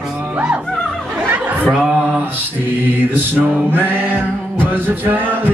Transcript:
Frosty the Snowman was a jolly.